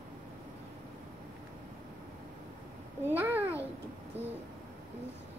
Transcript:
Night.